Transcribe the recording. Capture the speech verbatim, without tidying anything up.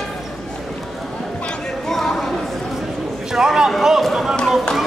Get your arm out post. Don't let him roll through.